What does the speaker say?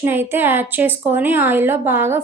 అయితే యాడ్ చేసుకొని ఆయిల్లో బాగా.